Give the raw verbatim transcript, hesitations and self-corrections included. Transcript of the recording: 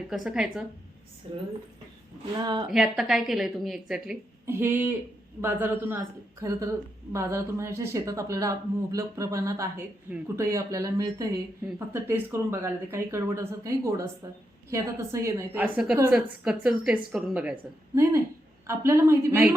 कसं खायचं? सरळ या. हे आत्ता काय केलंय तुम्ही एक्झॅक्टली? हे बाजारातून आज खरं तर बाजारातून म्हणजे शेतात आपल्याला मुबलक प्रमाणात आहे, हम्म. कुठेही आपल्याला मिळतं हे. हम्म. फक्त टेस्ट करून बघायला ते काही कडवट असतात, काही गोड असतात. हे आता तसं हे नाही, ते असं कच्चच कच्चच टेस्ट करून बघायचं? नाही नाही, आपल्याला माहिती. माहिती.